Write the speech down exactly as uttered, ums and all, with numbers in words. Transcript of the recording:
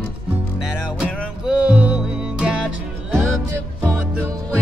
Matter where I'm going, got your love to point the way.